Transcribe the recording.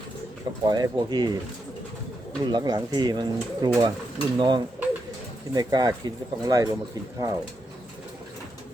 ก็ปล่อยให้พวกที่ รุ่นหลังๆที่มันกลัวรุ่นน้อง ที่ไม่กล้ากินก็ต้องไล่ลงมากินข้าว